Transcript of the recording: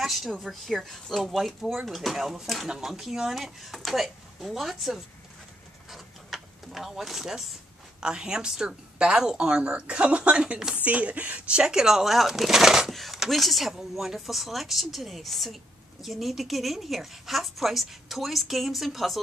Over here, little whiteboard with an elephant and a monkey on it, but lots of, well, what's this? A hamster battle armor. Come on and see it. Check it all out because we just have a wonderful selection today. So you need to get in here. Half price, toys, games, and puzzles.